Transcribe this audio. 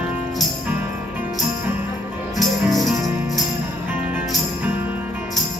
(no speech)